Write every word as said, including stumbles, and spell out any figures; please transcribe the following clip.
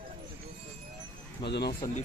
माझं नाव संदीप.